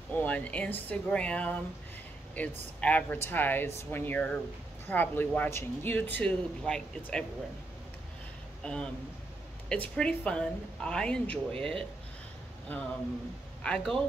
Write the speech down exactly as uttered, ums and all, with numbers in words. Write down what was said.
on Instagram. It's advertised when you're probably watching YouTube. Like, it's everywhere. Um, it's pretty fun. I enjoy it. Um, I go